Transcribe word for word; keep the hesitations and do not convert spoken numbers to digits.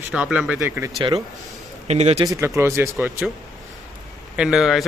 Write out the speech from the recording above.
Stop lamp అయితే ఇక్కడ ఇచ్చారు. అండ్ ఇది వచ్చేసి ఇట్లా క్లోజ్ చేసుకోవచ్చు. అండ్.